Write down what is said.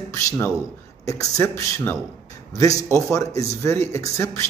Exceptional, exceptional. This offer is very exceptional.